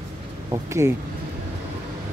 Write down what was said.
Ok.